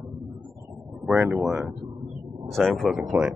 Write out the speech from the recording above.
Brandywine. Same fucking plant.